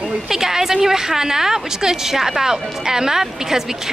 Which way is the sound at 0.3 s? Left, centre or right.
Centre.